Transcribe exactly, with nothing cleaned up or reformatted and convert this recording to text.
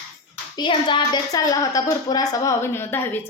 पियांचा अभ्यास चालला होता भरपूर असा भाऊ बहिणीनो दहावीचा.